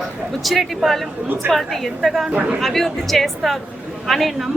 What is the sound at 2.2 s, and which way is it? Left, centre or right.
Speech, right.